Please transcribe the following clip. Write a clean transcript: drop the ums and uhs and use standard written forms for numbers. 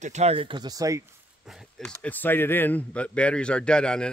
The target, because the sight is it's sighted in, but batteries are dead on it.